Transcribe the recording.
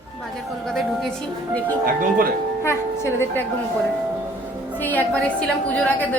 বাজার কলকাতায় ঢুকেছি, দেখি। একদম উপরে। হ্যাঁ, ছেলেদেরটা একদম উপরে। সেই একবার এসেছিলাম পুজোর আগে।